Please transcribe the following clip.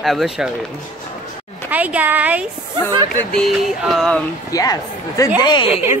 I will show you. Hi guys! So today, yes, today.